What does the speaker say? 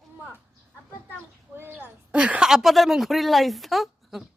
엄마, 아빠 닮은 고릴라 있어. 아빠 닮은 고릴라 있어?